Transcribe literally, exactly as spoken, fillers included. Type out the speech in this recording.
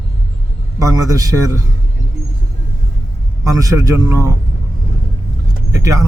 বাংলাদেশের মানুষের জন্য একটি।